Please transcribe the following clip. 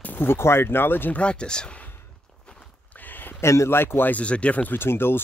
who've acquired knowledge and practice. And likewise, there's a difference between those